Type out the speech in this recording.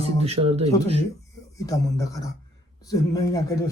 Dışarıdaymış. 外にいたもんだから、だけど。